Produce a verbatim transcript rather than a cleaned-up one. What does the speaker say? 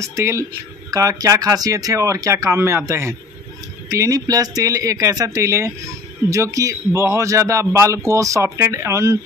तेल का क्या खासियत है और क्या काम में आता है। क्लिनिक प्लस तेल एक ऐसा तेल है जो कि बहुत ज़्यादा बाल को सॉफ्टेड एंड।